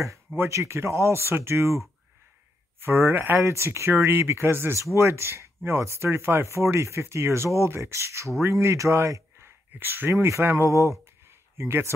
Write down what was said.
What you can also do for added security, because this wood, you know, it's 35, 40, 50 years old, extremely dry, extremely flammable. You can get some